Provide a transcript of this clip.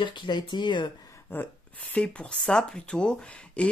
Qu'il a été fait pour ça plutôt. Et